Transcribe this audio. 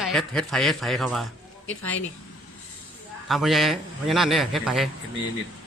เฮ็ดไผเฮ็ดไผเขาว่า เฮ็ดไฟนี่ ถามพ่อใหญ่นั่นเนี่ยเฮ็ดไผ เฮ็ดมีนิด